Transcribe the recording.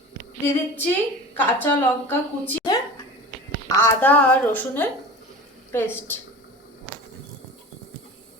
দিয়ে দিচ্ছি কাঁচা লঙ্কা কুচি, আদা আর রসুনের পেস্ট।